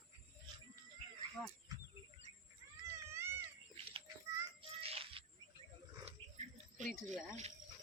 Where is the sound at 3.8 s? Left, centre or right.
Right.